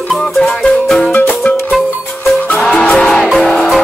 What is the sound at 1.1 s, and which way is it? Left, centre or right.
Music, left.